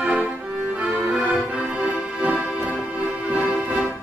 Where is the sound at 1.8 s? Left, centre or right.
Centre.